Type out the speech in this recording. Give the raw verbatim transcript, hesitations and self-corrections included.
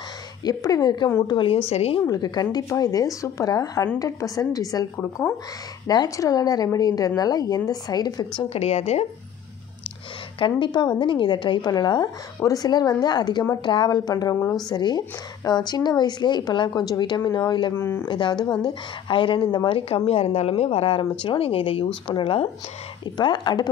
எப்படி இருக்க மூட்டு வலியும் சரி, உங்களுக்கு கண்டிப்பாக இது சூப்பராக hundred percent result கொடுக்கும். நேச்சுரலான ரெமெடின்றதுனால எந்த சைடு எஃபெக்ட்ஸும் கிடையாது. கண்டிப்பாக வந்து நீங்கள் இதை ட்ரை பண்ணலாம். ஒரு சிலர் வந்து அதிகமாக ட்ராவல் பண்ணுறவங்களும் சரி, சின்ன வயசுலேயே இப்போல்லாம் கொஞ்சம் விட்டமினோ இல்லை ஏதாவது வந்து ஐரன் இந்த மாதிரி கம்மியாக இருந்தாலுமே வர ஆரம்பிச்சிடும். நீங்கள் இதை யூஸ் பண்ணலாம். இப்போ அடுப்பு